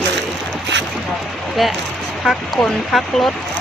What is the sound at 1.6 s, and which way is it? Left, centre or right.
Speech, centre.